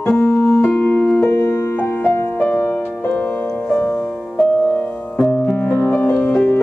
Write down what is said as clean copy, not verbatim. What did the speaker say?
(no speech)